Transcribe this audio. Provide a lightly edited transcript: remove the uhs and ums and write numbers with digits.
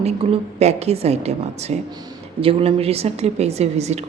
অনেকগুলো package item আছে যেগুলো আমি রিসেন্টলি পেজে ভিজিট।